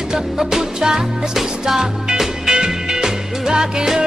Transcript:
Couple tries to stop rocking.